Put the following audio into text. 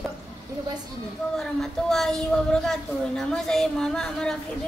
Inovasi ini. Warahmatullahi wabarakatuh. Nama saya Muhammad Ahmad Rafiq.